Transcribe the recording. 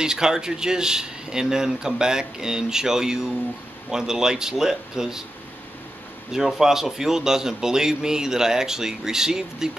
These cartridges and then come back and show you one of the lights lit, because Zero Fossil Fuel doesn't believe me that I actually received the